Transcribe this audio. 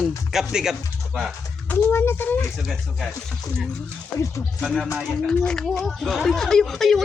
Kapti, kapti. Pa. Kumuha na, tara na. Sugad, sugad. Pangamaya ka. Go. Ayo, ayo,